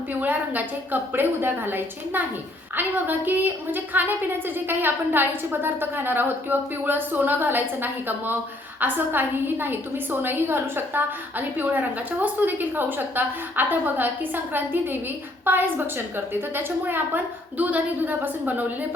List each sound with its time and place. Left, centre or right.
0.1 s a woman's voice: right